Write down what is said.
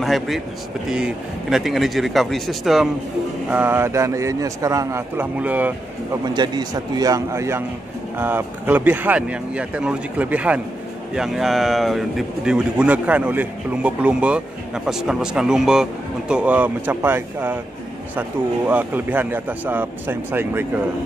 Hybrid seperti Kinetic Energy Recovery System, dan ianya sekarang telah mula menjadi satu yang kelebihan, yang teknologi kelebihan yang digunakan oleh pelumba-pelumba dan pasukan-pasukan lumba untuk mencapai satu kelebihan di atas pesaing-pesaing mereka.